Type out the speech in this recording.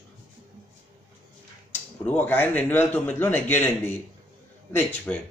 ఇప్పుడు ఒక ఆయన 2009లో నెగ్గాడండి, రెచ్చిపోయాడు.